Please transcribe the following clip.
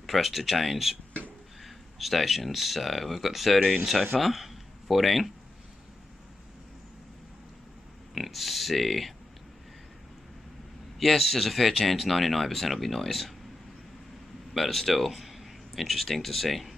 Press to change stations. So we've got 13 so far, 14. Let's see. Yes, there's a fair chance 99% will be noise, but it's still interesting to see.